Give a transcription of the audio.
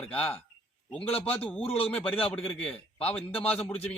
இருக்கா? உங்களை பார்த்து ஊர் உலகமே பரிதாபப்பட்டு இருக்கு. பாவம் இந்த மாசம் பிடிச்சவங்க.